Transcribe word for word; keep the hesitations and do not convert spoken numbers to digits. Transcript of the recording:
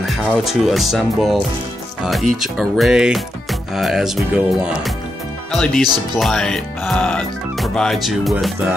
How to assemble uh, each array uh, as we go along. L E D Supply uh, provides you with uh,